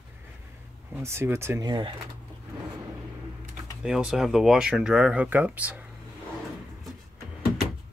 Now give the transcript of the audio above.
Let's see what's in here. They also have the washer and dryer hookups.